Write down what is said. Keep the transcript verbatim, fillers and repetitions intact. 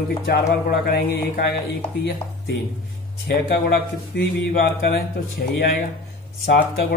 क्योंकि चार बार गुणा करेंगे एक आएगा, एक तीन तीन। छः का गुणा कितनी भी बार करें तो छः ही आएगा। सात का गुणा।